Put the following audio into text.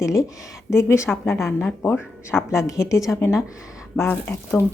দিলে দেখবে শাপলা রান্নার পর শাপলা ঘেঁটে যাবে না বা একদম।